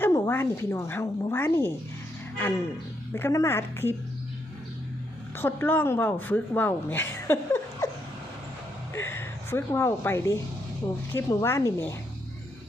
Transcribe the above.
เมื่อวานนี่พี่น้องเฮาเมื่อวานนี่ อันไปกำลังมาอัดคลิป ทดลองเว้าฝึกเว้าแหม ฝึกเว้าไปดิคลิปเมื่อวานนี่แหม